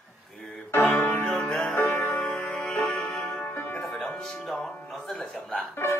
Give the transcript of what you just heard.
Từ bao lâu nay người ta phải đóng cái chữ đó, nó rất là chậm lại.